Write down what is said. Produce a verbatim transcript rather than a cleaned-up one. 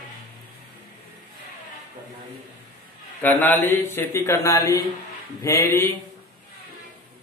Karnali, Seti Karnali, Bheri.